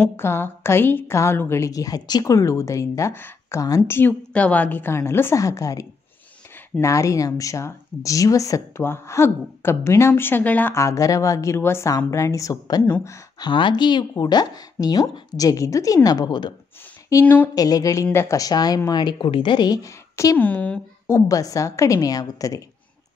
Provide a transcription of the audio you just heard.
ಮುಖ, ಕೈ, ಕಾಲುಗಳಿಗೆ ಹಚ್ಚಿಕೊಳ್ಳುವುದರಿಂದ ಕಾಂತಿಯುಕ್ತವಾಗಿ ಕಾಣಲು ಸಹಕಾರಿ. ನಾರಿನಾಂಶ, ಜೀವಸತ್ವ ಹಾಗೂ ಕಬ್ಬಿಣಾಂಶಗಳ ಆಗರವಾಗಿರುವ ಸಾಂಬ್ರಾಣಿ ಸೊಪ್ಪನ್ನು ಹಾಗೆಯೂ ಕೂಡ ನೀವು ಜಗಿದು ತಿನ್ನಬಹುದು. ಇನ್ನು ಎಲೆಗಳಿಂದ ಕಷಾಯ ಮಾಡಿ ಕುಡಿದರೆ ಕೆಮ್ಮು, ಉಬ್ಬಸ ಕಡಿಮೆಯಾಗುತ್ತದೆ.